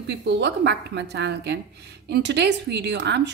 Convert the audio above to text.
People, welcome back to my channel again. In today's video, I'm